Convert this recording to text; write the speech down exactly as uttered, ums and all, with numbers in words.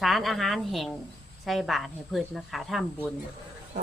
สารอาหารแห้งใส่บาตรให้เพิ่นนะคะทำบุญ